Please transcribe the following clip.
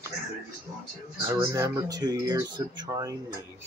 I remember 2 years of trying these.